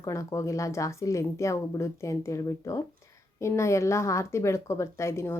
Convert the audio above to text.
ಮಾಡ್ಕೊಳಕ್ಕೆ ಹೋಗಿಲ್ಲ, ಜಾಸ್ತಿ ಲೆಂತಿ ಆಗೋಗ್ಬಿಡುತ್ತೆ ಅಂತೇಳ್ಬಿಟ್ಟು. ಇನ್ನು ಎಲ್ಲ ಆರತಿ ಬೆಳ್ಕೊ ಬರ್ತಾಯಿದ್ದೀನಿ.